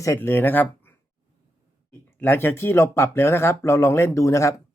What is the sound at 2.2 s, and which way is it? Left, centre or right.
Speech, left.